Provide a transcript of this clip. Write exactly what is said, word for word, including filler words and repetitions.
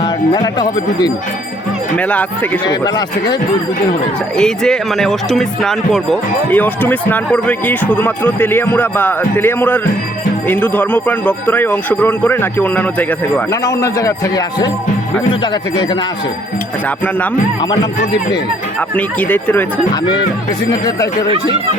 আর মেলাটা হবে দুদিন। মেলা আজ থেকে শুরু হচ্ছে। মেলা আজ থেকে দু- দুদিন হবে। আচ্ছা, এই যে মানে অষ্টমী স্নান পর্ব, এই অষ্টমী স্নান পর্বে কি শুধুমাত্র তেলিয়ামুড়া বা তেলিয়ামুড়ার হিন্দু ধর্মপ্রাণ ভক্তরাই অংশগ্রহণ করে, নাকি অন্যান্য জায়গা থেকেও আসে? না না, অন্য জায়গা থেকে আসে, বিভিন্ন জায়গা থেকে এখানে আসে। আচ্ছা, আপনার নাম? আমার নাম প্রদীপ দে। আপনি কি দায়িত্বে রয়েছেন? আমি প্রেসিডেন্টের দায়িত্বে রয়েছি।